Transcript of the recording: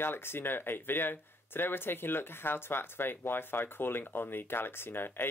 Galaxy Note 8 video. Today we're taking a look at how to activate Wi-Fi calling on the Galaxy Note 8.